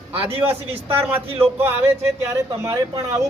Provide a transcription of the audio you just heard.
આદિવાસી વિસ્તારમાંથી લોકો આવે છે ત્યારે તમારે પણ આવવું.